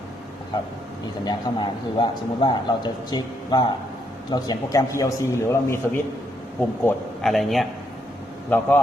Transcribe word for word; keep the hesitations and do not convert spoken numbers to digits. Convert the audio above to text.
นะครับมีสัญญาณเข้ามาก็คือว่าสมมุติว่าเราจะเช็คว่าเราเขียนโปรแกรม พี แอล ซี หรือเรามีสวิตช์ปุ่มกดอะไรเงี้ย เราก็